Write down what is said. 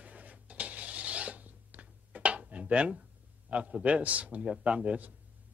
And then after this, when you have done this,